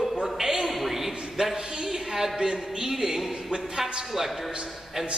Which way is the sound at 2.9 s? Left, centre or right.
Centre.